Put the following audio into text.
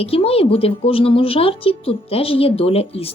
Як і має бути в кожному жарті, тут теж є доля істини.